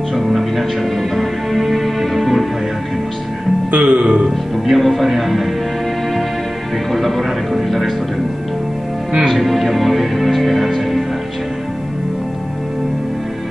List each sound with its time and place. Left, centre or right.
0.1 s music: centre
3.7 s music: right
4.0 s music: right
4.6 s speech: centre
6.9 s speech: centre
9.3 s speech: centre